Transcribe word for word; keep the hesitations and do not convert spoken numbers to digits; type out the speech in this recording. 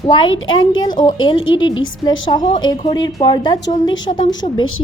Wide angle ও LED display সহ এ ঘড়ির পর্দা চল্লিশ শতাংশ বেশি।